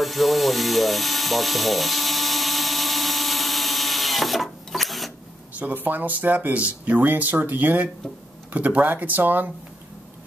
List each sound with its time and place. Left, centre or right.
0.0 s ratchet: centre
5.6 s speech: right